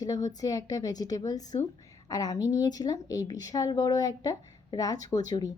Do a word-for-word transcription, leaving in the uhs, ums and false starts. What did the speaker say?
ছিল হচ্ছে একটা ভেজিটেবল স্যুপ, আর আমি নিয়েছিলাম এই বিশাল বড় একটা রাজ কচুরি।